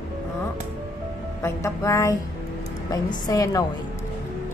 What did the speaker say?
Đó. Vành tóc gai, bánh xe nổi.